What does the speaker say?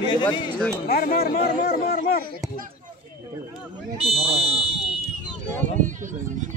मार मार मार मार मार मार।